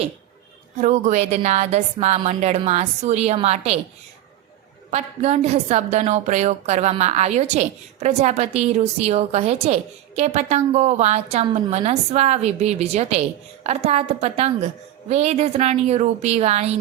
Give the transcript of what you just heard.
ઋગ્વેદના 10મા મંડળમાં સૂર્ય માટે પતગંડ શબ્દનો પ્રયોગ કરવામાં આવ્યો છે. પ્રજાપતિ ઋષિઓ કહે છે કે પતંગો વાચમ મનસ્વા વિભિજતે, અર્થાત પતંગ વેદ ત્રણરૂપી વાણી.